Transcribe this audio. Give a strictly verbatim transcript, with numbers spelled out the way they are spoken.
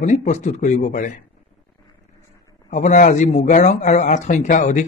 আপুনি প্ৰস্তুত কৰিব পাৰে। আপোনাৰ আজি মুগা ৰং আৰু আঠ সংখ্যা অধিক।